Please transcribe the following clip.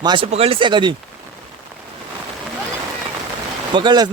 मासे पकडलेस काय कधी? पकडलंच.